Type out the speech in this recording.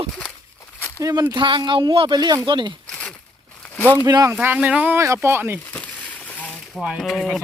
นี่มันทางเอางัวไปเลี้ยงตัวนี่ เบิ่งพี่น้องทางน้อยๆเอาเปาะนี่ เอาควายไป